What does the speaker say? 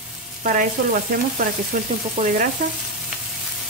Para eso lo hacemos, para que suelte un poco de grasa.